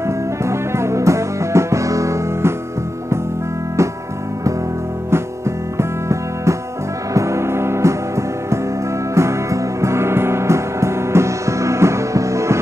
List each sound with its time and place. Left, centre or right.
0.0 s music: right
5.1 s music: right